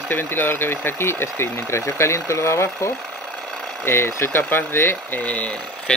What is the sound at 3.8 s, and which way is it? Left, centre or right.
Speech, left.